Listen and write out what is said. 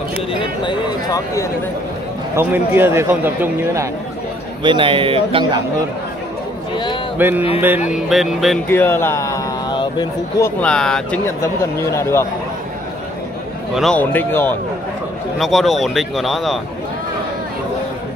Chưa đi hết mấy xóm kia rồi đây. Không, bên kia thì không tập trung như thế này. Bên này căng thẳng hơn. Bên kia là bên Phú Quốc là chứng nhận giống gần như là được. Và nó ổn định rồi. Nó có độ ổn định của nó rồi.